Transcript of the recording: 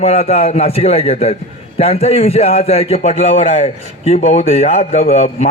मला आता नाशिकला घेत आहेत. त्यांचाही विषय हाच आहे की पटलावर आहे की बहुत ह्या.